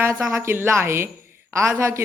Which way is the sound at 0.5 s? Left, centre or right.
Right.